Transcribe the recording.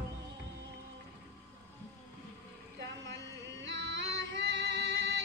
तमन्ना है।